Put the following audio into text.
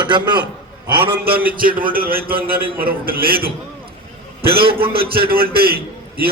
కన్నా ఆనందాన్ని ఇచ్చేటువంటి రైతాంగానికి మరొకటి లేదు. పిలవకుండా వచ్చేటువంటి ఈ